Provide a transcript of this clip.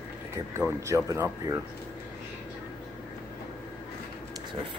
I kept going jumping up here. So I